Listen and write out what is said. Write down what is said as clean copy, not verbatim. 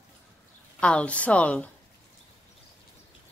El sol.